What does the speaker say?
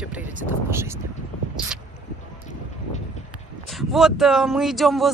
Приоритетов по жизни. Вот мы идем.